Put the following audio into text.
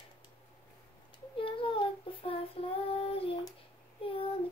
Just like the fireflies, yeah.